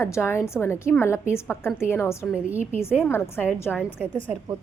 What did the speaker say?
Joints మనకి మళ్ళీ piece పక్కన తీయని అవసరం లేదు, ఈ పీసే మనకు సైడ్ జాయింట్స్కి అయితే సరిపోతుంది.